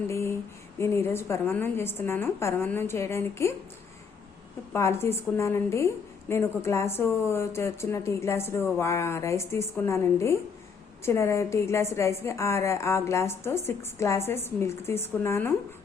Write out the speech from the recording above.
అండి, నేను ఈరోజు పరమాన్నం చేస్తున్నాను. పరమాన్నం చేయడానికి పాలు తీసుకున్నానండి. నేను ఒక గ్లాసు చిన్న టీ గ్లాసులు రైస్ తీసుకున్నానండి. చిన్న టీ గ్లాసు రైస్కి ఆ గ్లాస్తో 6 గ్లాసెస్ మిల్క్ తీసుకున్నాను.